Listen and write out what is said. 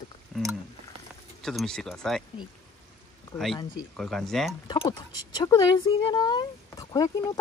うん。ちょっと見せてください。はい。こういう感じ。こういう感じね。タコちっちゃくなりすぎじゃない？たこ焼きの。